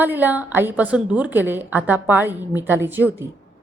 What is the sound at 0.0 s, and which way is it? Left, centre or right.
A woman's voice, centre.